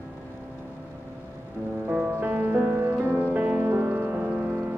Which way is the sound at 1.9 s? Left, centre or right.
Right.